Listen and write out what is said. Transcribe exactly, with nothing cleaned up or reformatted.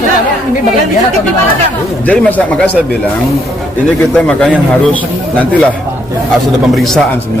Ini berlebihan atau gimana? Jadi masa, maka saya bilang ini kita makanya harus nantilah harus ada pemeriksaan sebenarnya.